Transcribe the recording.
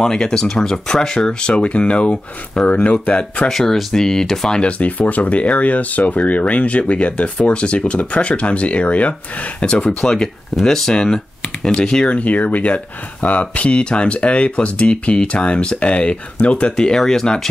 Want to get this in terms of pressure, so we can know or note that pressure is defined as the force over the area. So if we rearrange it, we get the force is equal to the pressure times the area. And so if we plug this in into here and here, we get P times A plus dP times A. Note that the area is not